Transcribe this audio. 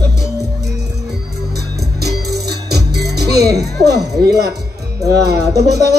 Piye? Wah, ilat. Wah, tepuk tangan.